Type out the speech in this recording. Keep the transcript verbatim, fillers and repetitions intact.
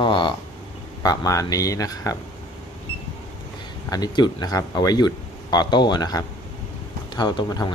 ประมาณนี้นะครับ อันนี้จุดนะครับ เอาไว้หยุด auto นะครับ ถ้า auto มันทำงาน